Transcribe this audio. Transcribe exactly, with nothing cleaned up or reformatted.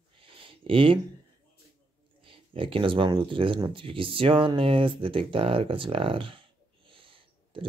Y aquí nos vamos a utilizar notificaciones, detectar, cancelar.